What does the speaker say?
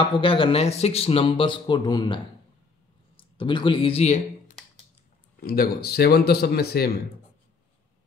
आपको क्या करना है, 6 नंबर्स को ढूंढना है। तो बिल्कुल इजी है। देखो 7 तो सब में सेम है।